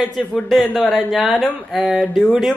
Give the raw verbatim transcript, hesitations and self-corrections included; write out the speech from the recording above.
കഴിച്ച് ഫുഡ് എന്താ പറയാ, ഞാനും ഡ്യൂഡിയും.